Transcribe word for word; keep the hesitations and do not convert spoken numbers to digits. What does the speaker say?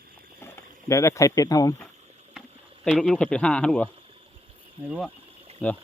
เดี๋ยวได้ไข่เป็ดนะครับผม ได้ลูกลูกไข่เป็ดห้าห้าลูกเหรอ ไม่รู้อะ เหรอ